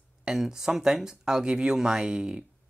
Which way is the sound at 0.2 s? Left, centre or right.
Centre.